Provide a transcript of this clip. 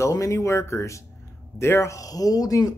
So many workers, they're holding